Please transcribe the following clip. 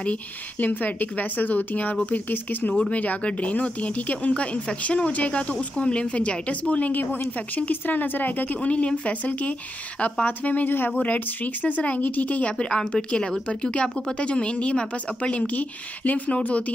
Lymphatic vessels होती हैं और वो फिर किस किस नोड में जाकर ड्रेन होती हैं, ठीक है। उनका इन्फेक्शन हो जाएगा तो उसको हम लिम्फेंजाइटिस बोलेंगे। वो इन्फेक्शन किस तरह नजर आएगा कि उन्हीं लिम्फ वेसल के पाथवे में जो है वो रेड स्ट्रीक्स नजर आएंगी, ठीक है, या फिर आर्मपिट के लेवल पर, क्योंकि आपको पता है जो मेनली हमारे पास अपर लिम्ब की लिम्फ नोड्स होती।